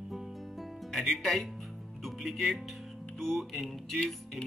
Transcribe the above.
Edit type, duplicate 2 inches.